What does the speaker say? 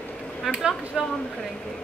Maar een plank is wel handiger, denk ik.